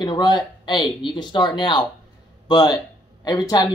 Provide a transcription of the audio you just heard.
In a rut, hey, you can start now. But every time you